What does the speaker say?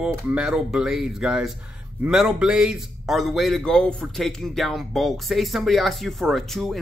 Metal blades, guys. Metal blades are the way to go for taking down bulk. Say somebody asks you for a 2.